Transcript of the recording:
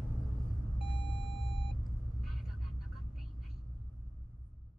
カードが残っています。